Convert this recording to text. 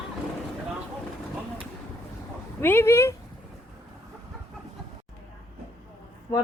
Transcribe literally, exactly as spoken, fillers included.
Oui, oui.